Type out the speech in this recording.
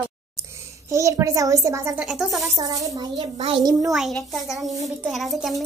এই এরপরে যা হয়েছে বাজার দর এত চড়া চড়ারে বাইরে ভাই, নিম্ন আয়ের একটা যারা নিম্নবিত্ত হেরা যে কেমনে।